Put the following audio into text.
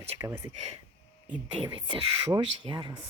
Висить. І дивиться, що ж я.